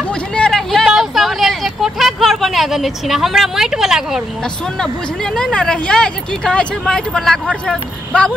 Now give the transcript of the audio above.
बुझने रहियै सब लेल जे कोठा घर बना देने छी ना, हमरा माटि वाला घर में। त सुन न, बुझने नहि ने रहियै जे की कहै छै माटि वाला घर छै बाबू।